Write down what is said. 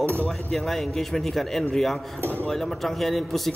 Awm lo a, hetiang lai engagement hi kan en riang a hnuai lam atang hianin Pu.